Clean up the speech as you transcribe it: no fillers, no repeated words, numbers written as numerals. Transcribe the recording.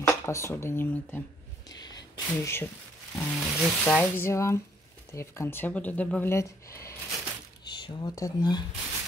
Посуда не мытая. Что еще? Джусай взяла. Это я в конце буду добавлять. Еще вот одна.